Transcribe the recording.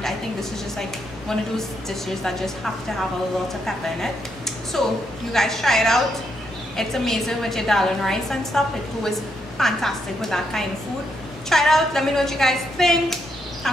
I think this is just like one of those dishes that just have to have a lot of pepper in it. So you guys try it out. It's amazing with your dhal and rice and stuff. It goes fantastic with that kind of food. Try it out. Let me know what you guys think.